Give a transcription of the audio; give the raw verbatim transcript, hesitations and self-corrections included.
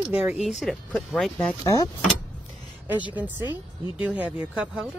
Very easy to put right back up. As you can see, you do have your cup holder.